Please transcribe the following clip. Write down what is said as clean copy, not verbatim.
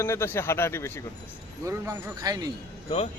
জন্য তো সে হাঁটাহাঁটি বেশি করতেছে। গরুর মাংস খাইনি। তো?